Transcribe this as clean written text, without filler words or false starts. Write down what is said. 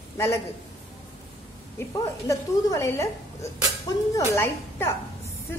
மிளகு. இப்போ இந்த தூதுவளையில் கொஞ்சம் லைட்டாக.